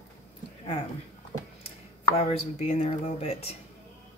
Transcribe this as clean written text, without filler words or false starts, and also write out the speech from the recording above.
Flowers would be in there a little bit.